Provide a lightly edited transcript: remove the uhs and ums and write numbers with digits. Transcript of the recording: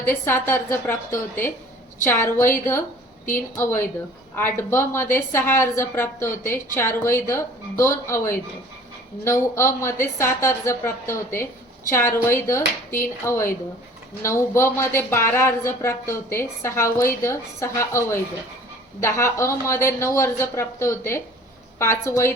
मध्ये 7 अर्ज प्राप्त होते, 4 वैध, 3 अवैध. 8 ब मध्ये 6 अर्ज प्राप्त होते, 4 वैध, 2 अवैध. 9 अ मध्ये 7 अर्ज प्राप्त होते, 4 वैध, 3 अवैध. 9 ब मध्ये 12 अर्ज प्राप्त होते, 6 वैध, 6 अवैध. 10 अ मध्ये 9 अर्ज प्राप्त होते, 5 वैध.